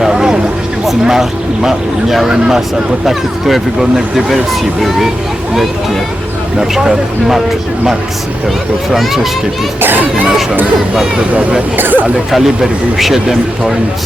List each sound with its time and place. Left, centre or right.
0.0 s vehicle: centre
1.0 s speech: centre
6.6 s speech: centre
8.9 s speech: centre
9.8 s a child's voice: right
11.8 s a child's voice: right